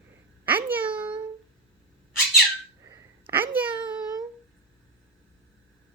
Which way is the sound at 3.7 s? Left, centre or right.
Centre.